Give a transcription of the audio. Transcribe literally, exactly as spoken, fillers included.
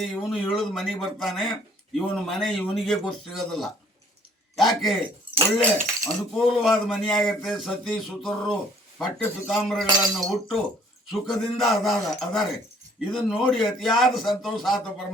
ಇವನು ಇಳಿದು ಮನೆಗೆ ಬರ್ತಾನೆ. ಇವನ ಮನೆ ಇವನಿಗೆ ಗೊತ್ತು ಸಿಗೋದಿಲ್ಲ. ಯಾಕೆ? ಒಳ್ಳೆ ಅನುಕೂಲವಾದ ಮನೆಯಾಗಿರ್ತದೆ. ಸತಿ ಸುತರರು ಪಟ್ಟೆ ಪಿತಾಂಬರಗಳನ್ನು ಉಟ್ಟು ಸುಖದಿಂದ ಅದಾದ ಅದಾರೆ. ಇದನ್ನು ನೋಡಿ ಅತಿಯಾದ ಸಂತೋಷ ಆತ. ಪರಮ.